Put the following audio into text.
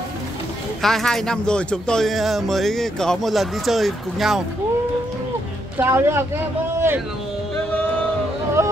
22 năm rồi chúng tôi mới có một lần đi chơi cùng nhau. Chào nha các em ơi. Hello.